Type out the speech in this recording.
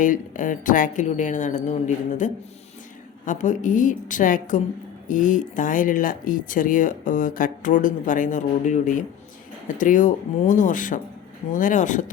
ട്രാക്കിലൂടെയാണ് നടന്നുകൊണ്ടിരുന്നത്. അപ്പോൾ ഈ ട്രാക്കും ഈ താഴെയുള്ള ഈ ചെറിയ കട്ട് റോഡ് എന്ന് പറയുന്ന റോഡിലൂടെയും എത്രയോ 3 വർഷം 3.5 വർഷത്തോളം.